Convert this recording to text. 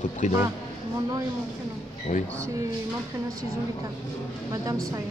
Votre prénom? Ah, mon nom et mon prénom. Oui. Mon prénom, c'est Zoulika. Madame Saya.